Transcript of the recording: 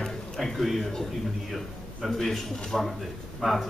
En kun je op die manier met weefselvervangende maatregelen.